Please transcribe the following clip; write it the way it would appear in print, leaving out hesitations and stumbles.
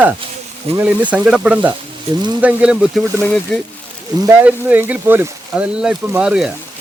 നിങ്ങൾ ഇനി സങ്കടപ്പെടണ്ട. എന്തെങ്കിലും ബുദ്ധിമുട്ട് നിങ്ങൾക്ക് ഉണ്ടായിരുന്നു എങ്കിൽ പോലും അതെല്ലാം ഇപ്പം മാറുകയാണ്.